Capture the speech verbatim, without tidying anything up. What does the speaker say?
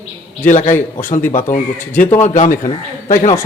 যে এলাকায় অশান্তি বাতাবরণ করছে। যেহেতু আমার গ্রাম এখানে, তাই এখানে।